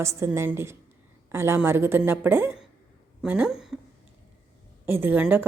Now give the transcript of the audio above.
వస్తుందండి. అలా మరుగుతున్నప్పుడే మనం ఇదిగోండి ఒక.